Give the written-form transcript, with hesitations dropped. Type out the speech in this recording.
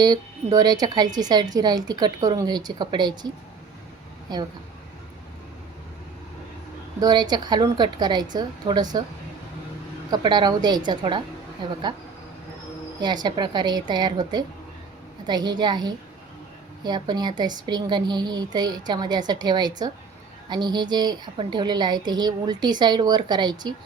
दोऱ्याच्या खालची साईड जी राहील ती कट करून घ्यायची कपड्याची. हे बघा, दोऱ्याच्या खालून कट करायचं, थोडंसं कपडा राहू द्यायचा थोडा. हे बघा, हे अशा प्रकारे हे तयार होते. आता हे जे आहे हे आपण हे आता स्प्रिंगन हे इथं याच्यामध्ये असं ठेवायचं आणि हे जे आपण ठेवलेलं आहे ते हे उलटी साईड वर करायची.